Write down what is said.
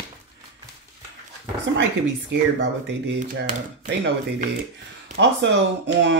Somebody could be scared by what they did, child. They know what they did. Also, on